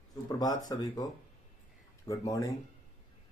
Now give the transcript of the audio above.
सुप्रभात सभी को, गुड मॉर्निंग।